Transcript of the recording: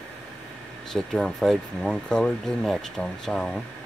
Sit there and fade from one color to the next on its own.